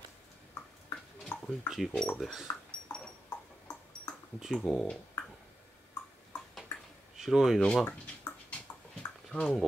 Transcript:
これ1号です。1号。白いのが3号。